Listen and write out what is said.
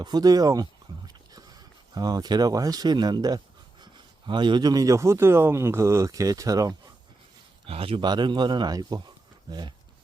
후두용 개라고 할 수 있는데, 요즘 이제 후두용 그 개처럼 아주 마른 거는 아니고, 예.